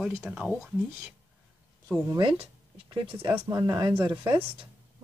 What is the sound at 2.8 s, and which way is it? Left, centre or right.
Speech, right.